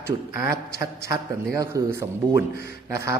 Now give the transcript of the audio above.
จุด arc ชัดๆ แบบนี้ก็คือสมบูรณ์นะครับ